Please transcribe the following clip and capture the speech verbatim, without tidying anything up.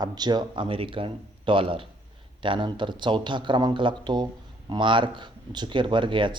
अब्ज American dollar. त्यानंतर चौथा क्रमांक लागतो मार्क झुकेरबर्ग याचा.